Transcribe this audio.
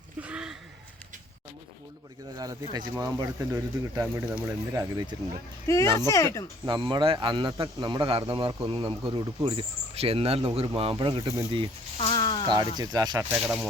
നമ്മൾ സ്കൂളിൽ പഠിക്കുന്ന കാലത്ത് ഈ കശുമാമ്പഴത്തിന്റെ ഒരു ഇത് കിട്ടാൻ വേണ്ടി നമ്മൾ എന്തിനാ ആഗ്രഹിച്ചിട്ടുണ്ട്. തീർച്ചയായിട്ടും. നമ്മുടെ അന്നത്തെ നമ്മുടെ കാരണന്മാർക്കൊന്നും നമുക്കൊരു ഉടുപ്പ് പിടിച്ചു, പക്ഷെ എന്നാലും നമുക്കൊരു മാമ്പഴം കിട്ടുമ്പോൾ എന്ത് ചെയ്യും? കാടിച്ചിട്ട് ആ ഷർട്ടേക്കട.